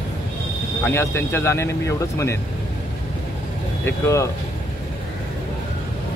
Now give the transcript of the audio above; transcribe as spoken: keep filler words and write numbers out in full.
आणि आज त्यांच्या जाण्याने मी एवढंच म्हणेन, एक.